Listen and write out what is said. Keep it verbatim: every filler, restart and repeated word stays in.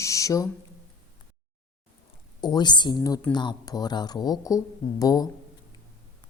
Що. Осінь нудна пора року, бо.